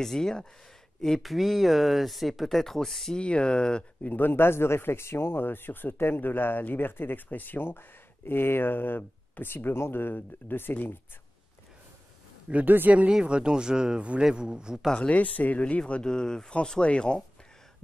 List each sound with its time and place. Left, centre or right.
0.0 s speech: centre
1.2 s speech: centre
3.2 s speech: left
4.2 s a man's voice: left
5.4 s speech: left
12.6 s speech: right
13.2 s speech: right
15.0 s speech: left
15.9 s speech: left